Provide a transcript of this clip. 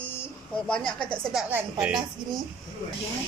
Banyak kan tak sedap kan? Panas gini.